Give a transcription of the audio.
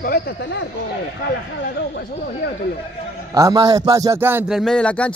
Vete hasta el arco. Jala, jala, no, eso no, llévatelo. Haz más espacio acá entre el medio de la cancha.